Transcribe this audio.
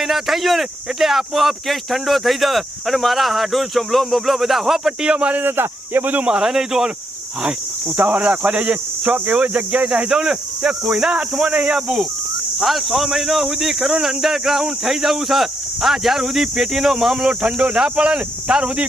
મહિના થઈ ગયો ને એટલે આપોઆપ કેસ ઠંડો થઈ જાય અને મારા હાડું ચમલો બમલો બધા હો પટ્ટીઓ મારે જતા, એ બધું મારા નહીં જોવાનું. હાય, ઉતાવળ રાખવા દેજે. શોખ એવો જગ્યાએ નહીં જાઉં ને તે કોઈના હાથમાં નહીં આપવું. હાલ 100 મહિનો સુધી ખરું ને અંડરગ્રાઉન્ડ થઈ જવું છે. આ જ્યાર સુધી પેટીનો મામલો ઠંડો ના પડે ને ત્યાર સુધી.